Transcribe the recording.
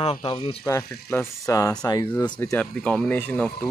1,500 square feet plus sizes, which are the combination of two